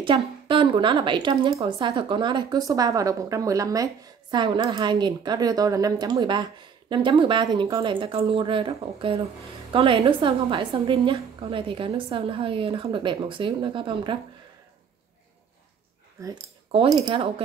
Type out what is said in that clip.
700, tên của nó là 700 nhé, còn size thật của nó đây, cước số 3 vào được 115m, size của nó là 2000, có Ryoto là 5.13. 5.13 thì những con này người ta câu lua rê rất là ok luôn. Con này nước sơn không phải sơn rin nhá, con này thì cái nước sơn nó hơi, nó không được đẹp một xíu, nó có bong tróc. Đấy. Cối thì khá là ok.